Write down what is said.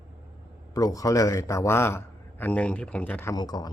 ปลูกเขาเลย แต่ว่าอันนึงที่ผมจะทำก่อน